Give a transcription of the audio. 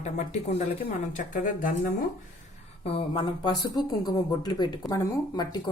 మట్టి కుండలకి మనం చక్కగా గంధము, మనం పసుపు కుంకుమ బొట్లు పెట్టుకు మనము మట్టి.